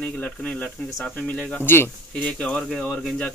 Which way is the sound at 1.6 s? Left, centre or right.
Left.